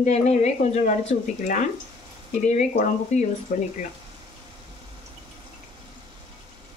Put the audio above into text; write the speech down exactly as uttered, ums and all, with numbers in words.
இந்த எண்ணெயவே கொஞ்சம் வடித்து ஊற்றிக்கலாம். இதையவே குழம்புக்கு யூஸ் பண்ணிக்கலாம்.